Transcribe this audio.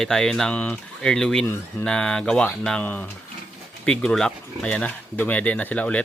Tayo ng early win na gawa ng Pigrolac. Ayan na, dumede na sila ulit.